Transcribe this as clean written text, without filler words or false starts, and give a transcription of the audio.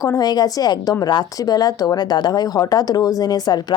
এখন হয়ে গেছে একদম রাত্রিবেলা। তোমাদের দাদাভাই হঠাৎ রোজ এনে সারপ্রাইজ।